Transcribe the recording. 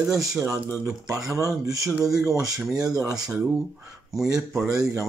Dárselo a tus pájaros? Yo se lo doy como semillas de la salud muy esporádicamente.